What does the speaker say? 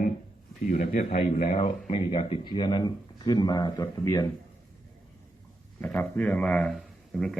ที่อยู่ในประเทศไทยอยู่แล้ว ไม่มีการติดเชื้อนั้นขึ้นมาจดทะเบียน นะครับ เพื่อมาดำเนิน